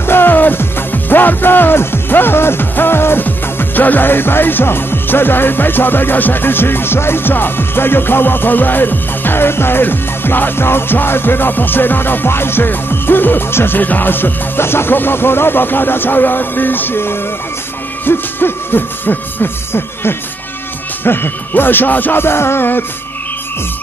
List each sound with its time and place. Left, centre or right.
0.0 s music: left
3.3 s music: left
13.7 s music: left
22.2 s music: left